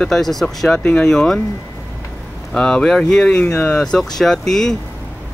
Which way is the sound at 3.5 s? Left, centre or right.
Left.